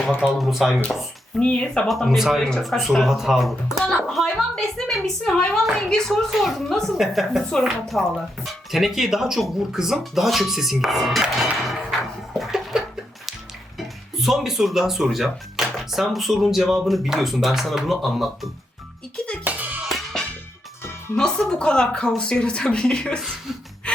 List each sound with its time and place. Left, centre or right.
0.3 s a woman's voice: centre
1.4 s speech: centre
1.9 s a woman's voice: centre
11.6 s a sound: centre
13.7 s speech: centre
19.5 s music: right
21.2 s speech: centre